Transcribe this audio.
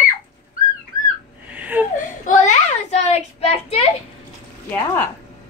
Well, that was unexpected. Yeah.